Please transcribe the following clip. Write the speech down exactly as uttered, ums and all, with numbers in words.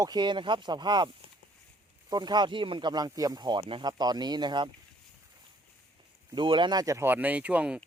โอเคนะครับ สภาพ ต้นข้าวที่มันกำลังเตรียมถอดนะครับ ตอนนี้นะครับ ดูแล้วน่าจะถอดในช่วง